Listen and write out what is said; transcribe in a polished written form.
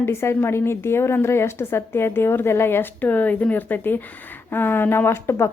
Decide ಮಾಡೀನಿ, ದೇವ್ರಂದ್ರೆ ಎಷ್ಟು ಸತ್ಯ, ದೇವ್ರದ್ದೆಲ್ಲ ಎಷ್ಟು ಇದನ್ನ ಇರ್ತೈತಿ, ನಾವು ಅಷ್ಟು.